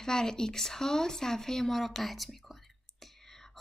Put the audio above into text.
محور X ها صفحه ما رو قطع می‌کنه.